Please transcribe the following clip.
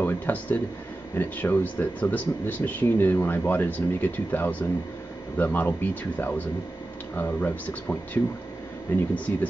Had tested, and it shows that, so this machine, when I bought it, is an Amiga 2000, the model B2000, Rev 6.2, and you can see this.